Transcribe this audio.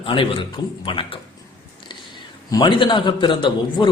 அனைவருக்கும் வணக்கம். மனிதனாக பிறந்த ஒவ்வொரு